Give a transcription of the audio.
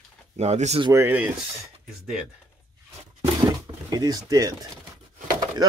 Now this is where it is. It's dead. See? It is dead. It